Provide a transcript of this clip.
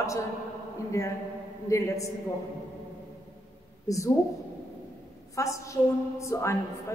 In den letzten Wochen. Besuch fast schon zu einem